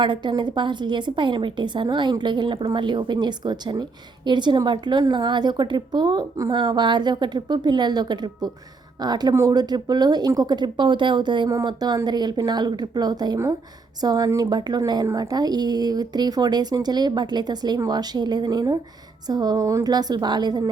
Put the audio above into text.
Product అనేది parcel చేసి పైన పెట్టేశాను. ఆ ఇంట్లోకి వెళ్ళినప్పుడు మళ్ళీ ఓపెన్ చేసుకోవచ్చని. ఇడిచిన బట్టలు నాది ఒక ట్రిప్పు, మా వారిది ఒక ట్రిప్పు, పిల్లలది ఒక ట్రిప్పు, అట్లా 3 ట్రిప్పులు. ఇంకొక ట్రిప్ అవుతుందేమో, మొత్తం అందరు కలిపి 4 ట్రిప్పులు అవుతాయేమో. సో అన్ని బట్టలు ఉన్నాయన్నమాట. ఈ 3-4 డేస్ నుంచి బట్టలు అయితే అసలు ఏం వాష్ చేయలేదు నేను. సో ఒంట్లో అసలు బాగాలేదండి.